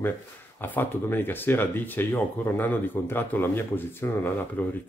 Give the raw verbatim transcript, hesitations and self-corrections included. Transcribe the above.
Ha fatto domenica sera, dice: io ho ancora un anno di contratto, la mia posizione non ha una priorità.